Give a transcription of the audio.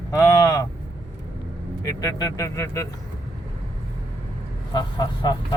ആ ഇട്ടിട്ടിട്ടിട്ടിട്ട്.